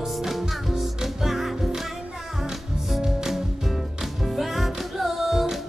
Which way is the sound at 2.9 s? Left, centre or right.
Centre.